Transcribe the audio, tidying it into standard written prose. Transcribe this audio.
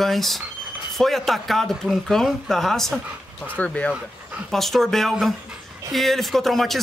Cães. Foi atacado por um cão da raça Pastor belga. Um pastor belga, e ele ficou traumatizado.